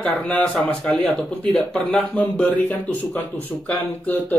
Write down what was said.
Karena sama sekali ataupun tidak pernah memberikan tusukan-tusukan ke